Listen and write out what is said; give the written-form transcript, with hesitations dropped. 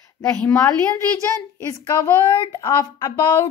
The Himalayan region is covered of about